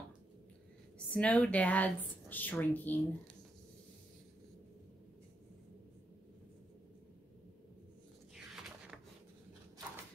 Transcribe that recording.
Snow Dad's Shrinking.